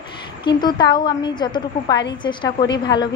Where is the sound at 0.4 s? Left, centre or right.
Centre.